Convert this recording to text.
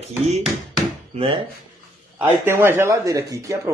Aqui, né? Aí tem uma geladeira aqui, que é